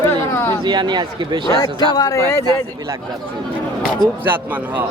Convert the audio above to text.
ফিজিয়ানি আজকে বেশি আছে, একেবারে এই যে বিলাক যাচ্ছে খুব জাতমান। হ।